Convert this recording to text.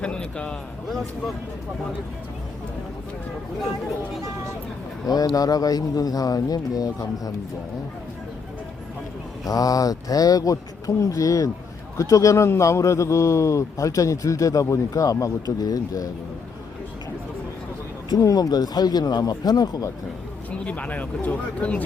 해놓으니까. 네, 나라가 힘든 상황님, 네, 감사합니다. 아, 대구, 통진 그쪽에는 아무래도 그 발전이 덜 되다 보니까 아마 그쪽에 이제 그 중국 놈들이 살기는 아마 편할 것 같아요. 중국이 많아요. 그쪽 통진.